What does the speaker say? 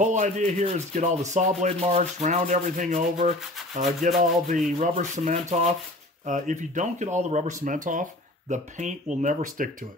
Whole idea here is to get all the saw blade marks, round everything over, get all the rubber cement off. If you don't get all the rubber cement off, the paint will never stick to it.